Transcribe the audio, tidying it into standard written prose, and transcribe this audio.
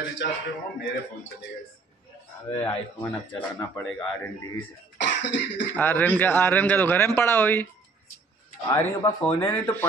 Recharge करूँगा, मेरे phone चलेगा इससे। अरे आईफोन अब चलाना पड़ेगा RND से। आर्यन का तो घर में पड़ा हुई। आर्यन के पास फोन है नहीं तो।